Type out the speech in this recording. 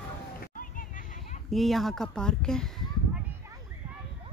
ये यहाँ का पार्क है।